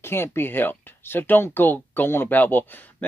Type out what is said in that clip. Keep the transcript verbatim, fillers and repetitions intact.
Can't be helped. So don't go going about, well,